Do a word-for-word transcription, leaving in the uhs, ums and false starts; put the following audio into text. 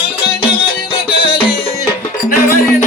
Nauvari नटली, Nauvari.